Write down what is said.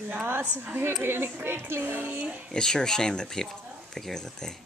Lost weight really quickly. It's sure a shame that people figure that they.